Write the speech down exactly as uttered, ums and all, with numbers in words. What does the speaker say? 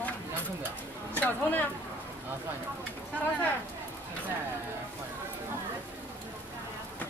洋葱不要。小葱呢？啊，放一点。香菜。香菜放一点。